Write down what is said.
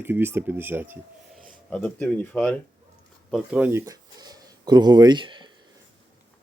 250. Адаптивні фари, парктронік круговий.